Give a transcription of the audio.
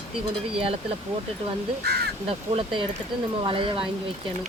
கொண்டு போய் ஏலத்தில் போட்டுட்டு வந்து இந்த கூலத்தை எடுத்துட்டு நம்ம வலையை வாங்கி வைக்கணும்.